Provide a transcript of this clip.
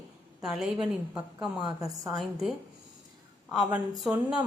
தலைவனின் பக்கமாக சாய்ந்து அவன் சொன்ன.